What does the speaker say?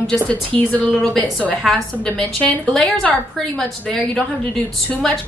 Just to tease it a little bit so it has some dimension. The layers are pretty much there. You don't have to do too much.